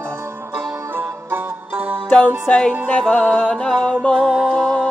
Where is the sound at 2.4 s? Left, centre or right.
Centre.